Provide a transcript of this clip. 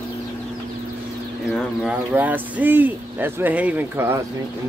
And I'm Rah Rah C. That's what Haven calls me. And